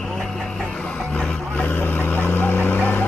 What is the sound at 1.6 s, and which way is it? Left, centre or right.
Vehicle, left.